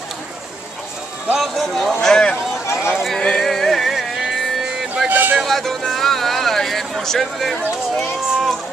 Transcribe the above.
אמן. וידבר אדוני אל משה לאמור.